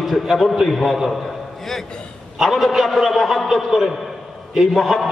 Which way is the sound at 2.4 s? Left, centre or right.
Centre.